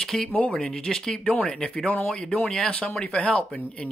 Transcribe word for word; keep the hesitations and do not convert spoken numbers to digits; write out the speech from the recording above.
Keep moving and you just keep doing it. And if you don't know what you're doing, you ask somebody for help, and, and